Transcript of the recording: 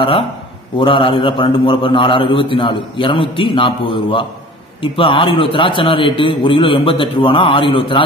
ஒரு 6 6 12, 3 12, 4 6 24, 240 ரூபா. இப்போ 6 கிலோ திராட்சை என்ன ரேட்டு? ஒரு கிலோ 88 ரூபானா 6 கிலோ திராட்சை.